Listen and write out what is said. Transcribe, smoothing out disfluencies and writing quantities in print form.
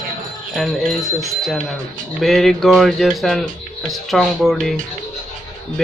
And HS channel. Very gorgeous and strong body.